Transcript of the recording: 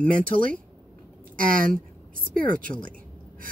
Mentally and spiritually.